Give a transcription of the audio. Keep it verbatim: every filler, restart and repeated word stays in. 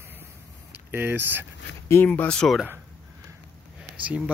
Es invasora. Es invasora.